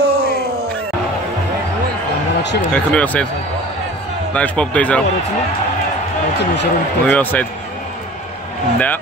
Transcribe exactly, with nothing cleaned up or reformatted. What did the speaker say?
Cred că nu e offside. Rareș Pop doi zero. Nu e offside. Da.